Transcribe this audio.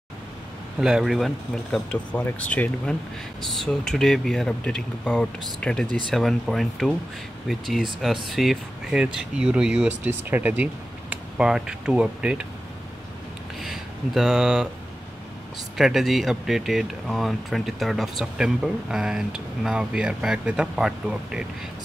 Hello everyone, welcome to Forex Trade One. So today we are updating about strategy 7.2, which is a safe hedge EURUSD strategy part 2 update. The strategy updated on 23rd of September, and now we are back with a part 2 update.